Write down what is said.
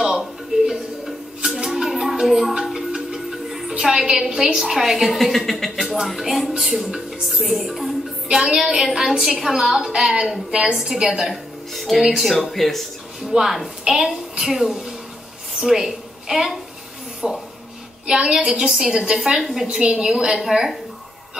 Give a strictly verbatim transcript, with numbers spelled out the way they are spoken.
Oh. Try again, please. Try again, please. One and two, three and Yang Yang and Anchi come out and dance together. Only She's getting two. so pissed. One and two, three and four. Yang Yang, did you see the difference between you and her?